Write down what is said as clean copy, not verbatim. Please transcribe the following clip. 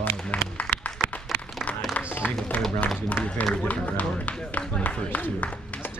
Now. I think the third round is going to be a very different round than the first two.